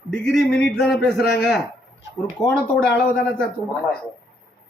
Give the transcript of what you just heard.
Degree minute தானே பேசுகிறாங்க. ஒரு கோணத்தோட அளவு தானே சார் சொல்கிறாங்க. ஆமா சார்.